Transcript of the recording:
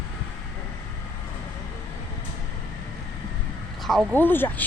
Kavga olacak.